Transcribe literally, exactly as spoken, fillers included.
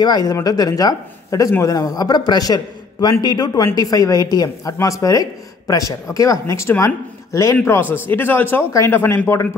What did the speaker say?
ஓகேவா? இது மட்டும் தெரிஞ்சால் that is more than. அப்புறம் pressure twenty to twenty five A T M, atmospheric pressure. ஓகேவா? Next one, lane process. It is also kind of an important.